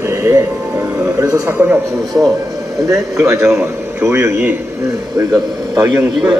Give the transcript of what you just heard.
네. 그래서 사건이 없어졌어. 근데 그럼 아니 잠깐만. 조영이 그러니까 박영수가.